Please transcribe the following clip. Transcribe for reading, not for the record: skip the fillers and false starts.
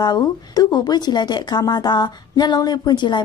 ပါဘူး။သူ့ကိုပွေ့ချီလိုက်တဲ့အခါမှသာမျက်လုံးလေးဖွင့်ကြည့်လိုက်။